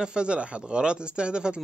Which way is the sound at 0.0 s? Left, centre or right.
Right.